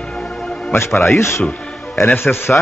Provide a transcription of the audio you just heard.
Mas para isso é necessário